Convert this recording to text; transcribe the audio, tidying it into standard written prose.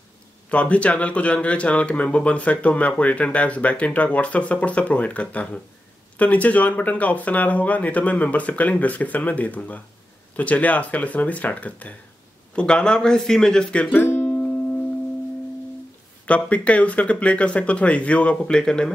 तो आप भी चैनल को ज्वाइन करके चैनल के मेंबर बन सकते हो। मैं आपको written tabs, back end track, WhatsApp support सब प्रोवाइड करता हूँ। तो नीचे ज्वाइन बटन का ऑप्शन आ रहा होगा, नहीं तो मैं मेंबरशिप का लिंक डिस्क्रिप्शन में दे दूंगा। तो चलिए आज का लेसन अभी स्टार्ट करते हैं। तो गाना आपका है सी मेजर स्केल पे, तो आप पिक का यूज करके प्ले कर सकते हो, थोड़ा इजी होगा आपको प्ले करने में।